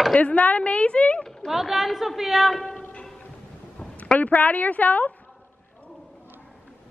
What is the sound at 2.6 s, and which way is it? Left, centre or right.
Music, centre.